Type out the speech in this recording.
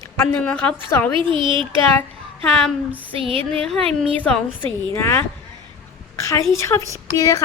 อันหนึ่งนะครับสองวิธีการทำสีเนื้อให้มีสองสีนะ ใครที่ชอบคลิปนี้นะคะ